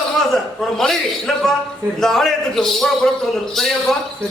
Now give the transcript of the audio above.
உன்னோட மனைவி என்னப்பா இந்த ஆலயத்துக்கு உங்களை புறப்பட்டு வந்துடும். சரியாப்பா?